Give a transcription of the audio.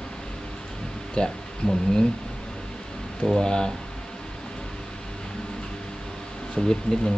จะหมุน ตัว สวิตช์นิดนึง